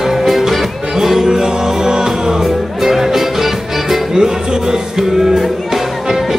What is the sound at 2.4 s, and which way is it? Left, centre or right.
Music, centre.